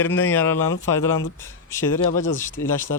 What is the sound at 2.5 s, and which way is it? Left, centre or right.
Speech, left.